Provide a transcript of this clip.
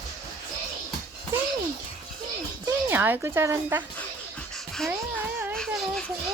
제니, 제니, 제니, 아이고 잘한다. 아유, 아유, 아유, 잘해, 잘해.